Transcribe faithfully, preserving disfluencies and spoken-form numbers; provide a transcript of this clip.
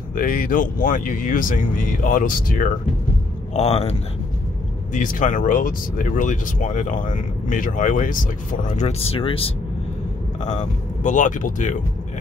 They don't want you using the Autosteer on these kind of roads. They really just want it on major highways like four hundred series. Um, but a lot of people do.